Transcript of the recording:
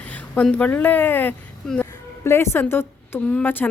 ಒಂದು ಒಳ್ಳೆ ಪ್ಲೇಸ್ ಅಂತೂ ತುಂಬ ಚೆನ್ನಾಗಿ.